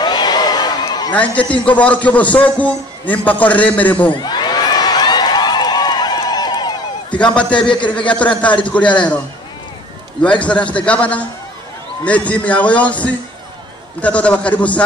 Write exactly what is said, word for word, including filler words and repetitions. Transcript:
Na inche tinkoborokia obosoku nimbakorere emeremo. Tiga mbatebie ekerenga gia torenta rituko ria rero. Your Excellency the Governor ne team yago yonsi ntatoteba karibu sana.